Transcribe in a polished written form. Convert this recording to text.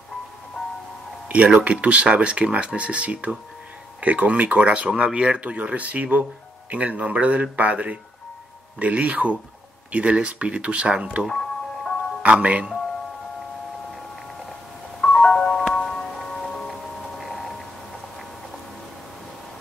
Y a lo que tú sabes que más necesito, que con mi corazón abierto yo recibo en el nombre del Padre, del Hijo y del Espíritu Santo. Amén.